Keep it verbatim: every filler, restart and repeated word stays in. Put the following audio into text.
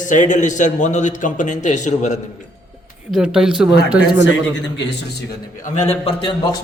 ಸೈಡಲ್ಲಿ sir ಮೊನೋಲಿತ್ company ಅಂತ ಹೆಸರು ಬರೋದು ನಿಮಗೆ. ಇದು ಟೈಲ್ಸ್ ಟೈಲ್ಸ್ ಮೇಲೆ. ಸೈಡಿಗೆ ನಿಮಗೆ ಹೆಸರು ಸಿಗೋದು ನಿಮಗೆ. ಆಮೇಲೆ ಪ್ರತಿಯೊಂದು ಬಾಕ್ಸ್.